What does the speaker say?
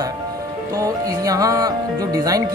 है। तो यहाँ जो डिज़ाइन।